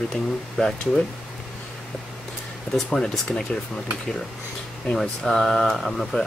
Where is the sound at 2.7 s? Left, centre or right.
Centre.